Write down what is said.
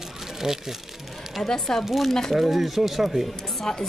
OK. هذا صابون مخدوم. هذا زيتون صافي.